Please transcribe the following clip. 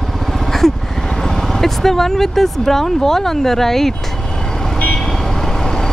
It's the one with this brown wall on the right.